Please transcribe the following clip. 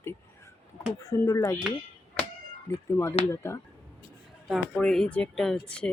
খুব সুন্দর লাগে দেখতে মাধবীলতা। তারপরে এই যে একটা হচ্ছে।